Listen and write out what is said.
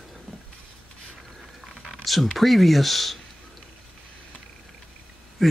Some previous